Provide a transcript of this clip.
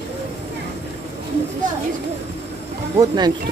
Вот, наверное, тут.